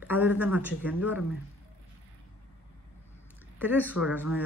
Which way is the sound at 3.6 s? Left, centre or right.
Centre.